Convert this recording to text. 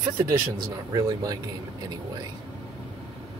5th edition's not really my game anyway.